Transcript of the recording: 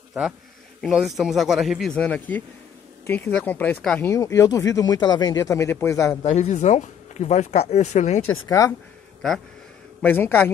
Tá? E nós estamos agora revisando aqui. Quem quiser comprar esse carrinho, e eu duvido muito ela vender também depois da revisão, que vai ficar excelente esse carro, tá? Mas um carrinho.